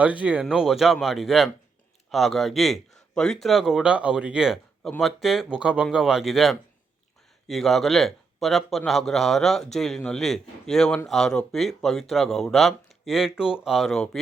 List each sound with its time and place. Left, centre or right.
0.0 s speech: centre